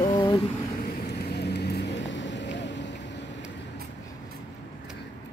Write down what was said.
Doon.